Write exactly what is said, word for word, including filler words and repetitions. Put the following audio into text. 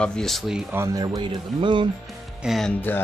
Obviously on their way to the moon, and uh,